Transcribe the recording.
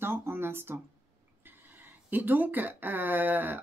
En instant. Et donc,